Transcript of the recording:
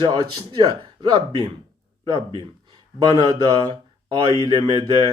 Açınca Rabbim, Rabbim bana da aileme de.